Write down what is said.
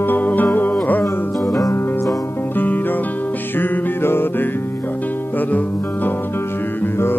Dum dee dum shooby da day, da dum shooby da.